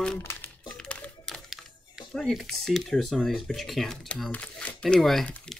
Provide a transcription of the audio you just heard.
I thought you could see through some of these, but you can't. Anyway,